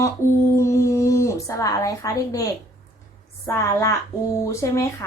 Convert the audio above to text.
อูงูสระอะไรคะเด็กๆสระอูใช่ไหมคะ